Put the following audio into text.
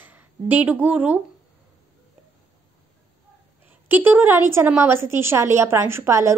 ದಿಡುಗೂರು, ಕಿತ್ತೂರು ರಾಣಿ ಚೆನ್ನಮ್ಮ ವಸತಿ ಶಾಲೆಯ ಪ್ರಾಂಶುಪಾಲರು.